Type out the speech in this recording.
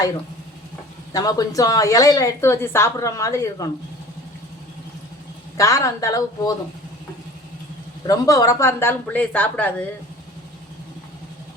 ஆயிரும். நம்ம கொஞ்சம் இலையில எடுத்து வச்சு சாப்பிட்ற மாதிரி இருக்கணும். காரம் அந்த அளவு போதும். ரொம்ப உரப்பாக இருந்தாலும் பிள்ளைய சாப்பிடாது.